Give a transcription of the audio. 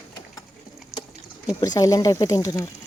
ఇప్పుడు సైలెంట్ అయిపోయి తింటున్నారు.